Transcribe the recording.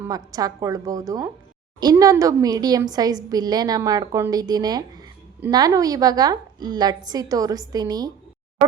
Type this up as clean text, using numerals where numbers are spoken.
ಮಗ್ಚಾಕೊಳ್ಬೋದು. ಇನ್ನೊಂದು medium size ಬಿಲ್ಲೆನ ಮಾಡ್ಕೊಂಡಿದ್ದೀನಿ ನಾನು. ಇವಾಗ ಲಟ್ಸಿ ತೋರಿಸ್ತೀನಿ.